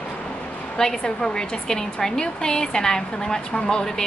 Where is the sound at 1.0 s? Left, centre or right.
Centre.